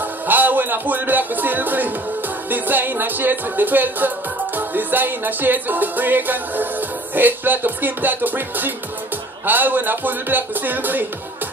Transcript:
I when I full black, we still clean. Designer shades with the belt. Designer shades with the fragrance. Head flat up, skin tight up, rip jeans. I when I full black, we still clean.